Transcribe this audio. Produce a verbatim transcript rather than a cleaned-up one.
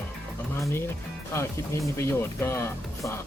ประมาณนี้นะครับถ้าคลิปนี้มีประโยชน์ก็ฝาก